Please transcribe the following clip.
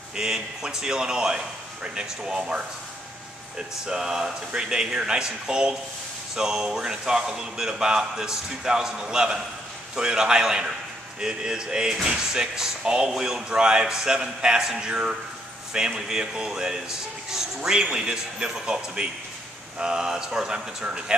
In Quincy, Illinois, right next to Walmart. It's a great day here, nice and cold. So we're going to talk a little bit about this 2011 Toyota Highlander. It is a V6 all-wheel drive, 7-passenger family vehicle that is extremely difficult to beat. As far as I'm concerned, it has